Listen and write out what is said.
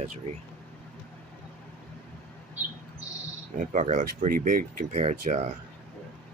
That fucker looks pretty big compared to.